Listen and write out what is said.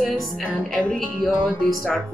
And every year they start.